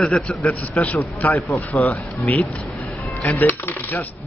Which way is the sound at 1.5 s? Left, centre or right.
Centre.